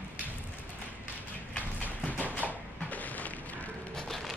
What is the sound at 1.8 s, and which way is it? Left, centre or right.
Music, left.